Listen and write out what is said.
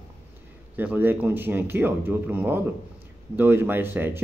Você vai fazer a continha aqui, ó, de outro modo. 2 mais 7,